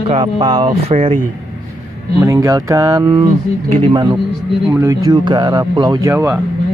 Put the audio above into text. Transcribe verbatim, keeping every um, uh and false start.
Kapal feri meninggalkan Gilimanuk menuju ke arah Pulau Jawa.